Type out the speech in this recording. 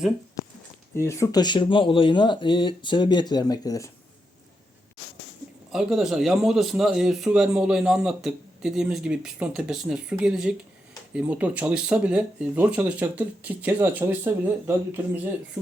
Su taşırma olayına sebebiyet vermektedir. Arkadaşlar, yanma odasına su verme olayını anlattık. Dediğimiz gibi piston tepesine su gelecek. Motor çalışsa bile zor çalışacaktır ki keza çalışsa bile radyatörümüze su